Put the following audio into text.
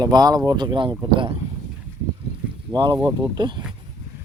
வாழை போட்டிருக்கிறாங்க. இப்போ தான் வாழை போட்டு விட்டு.